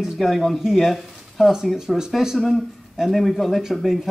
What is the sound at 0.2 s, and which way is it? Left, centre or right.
Speech, centre.